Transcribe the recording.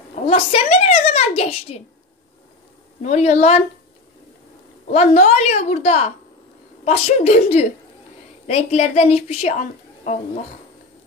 Allah, sen beni ne zaman geçtin? Ne oluyor lan? Lan ne oluyor burada? Başım döndü. Renklerden hiçbir şey Allah.